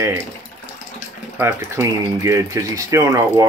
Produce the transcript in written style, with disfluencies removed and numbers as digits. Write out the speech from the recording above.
I have to clean him good because he's still not